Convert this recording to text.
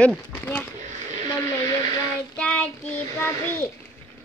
Yeah. Mommy, Daddy, Bobby.